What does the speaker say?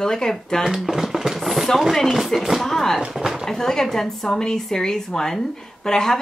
Feel like I've done so many, stop. I feel like I've done so many series one, but I haven't.